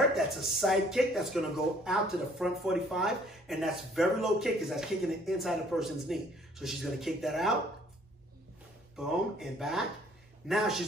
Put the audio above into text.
That's a side kick that's gonna go out to the front 45, and that's very low kick because that's kicking it inside the person's knee. So she's gonna kick that out, boom, and back. Now she's